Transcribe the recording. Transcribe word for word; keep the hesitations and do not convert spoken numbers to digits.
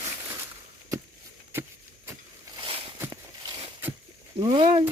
เฮ้ย